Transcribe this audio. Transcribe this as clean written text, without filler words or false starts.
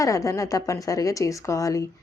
ఆరాధన తప్పనిసరిగా చేసుకోవాలి.